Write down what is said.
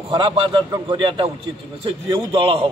ଖରାପ ଆଚରଣ କରିବାଟା ଉଚିତ ନୁହେଁ, ସେ ଯେଉଁ ଦଳ ହଉ।